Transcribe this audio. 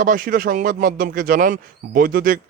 এলাকাবাসীরা সংবাদ মাধ্যমকে জানান, বৈদ্যুতিক